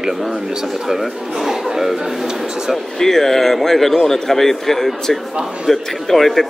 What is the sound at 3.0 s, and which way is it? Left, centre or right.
A man's voice, centre.